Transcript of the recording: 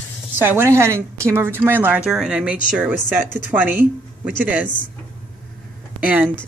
So I went ahead and came over to my enlarger and I made sure it was set to 20, which it is. And